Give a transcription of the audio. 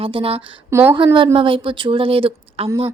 సాధన మోహన్ వర్మ వైపు చూడలేదు. అమ్మ.